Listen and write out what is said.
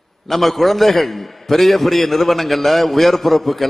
நம்ம குழந்தைகள் பெரிய பெரிய நிறுவனங்கள்ல உயர் பொறுப்புகள்.